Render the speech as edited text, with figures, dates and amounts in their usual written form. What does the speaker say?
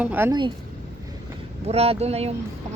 Ano eh. Burado na yung.